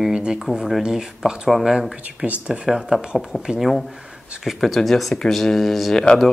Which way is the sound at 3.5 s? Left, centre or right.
Centre.